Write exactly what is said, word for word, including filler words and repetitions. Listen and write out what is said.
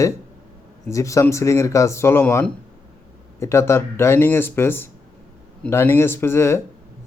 Gypsum সিলিংয়ের কাজ চলমান। এটা তার dining space. Dining স্পেসে।